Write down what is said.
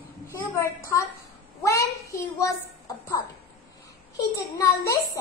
Hubert taught when he was a puppy. He did not listen.